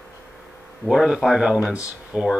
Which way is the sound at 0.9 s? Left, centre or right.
Centre.